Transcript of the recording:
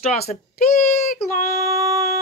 Draws a big long